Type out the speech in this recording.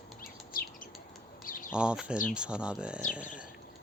Aferin sana be.